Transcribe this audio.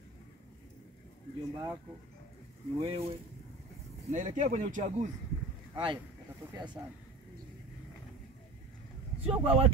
Mjomba wako ni wewe. Naelekea kwenye uchaguzi. Haya yatatokea sana, sio kwa watu.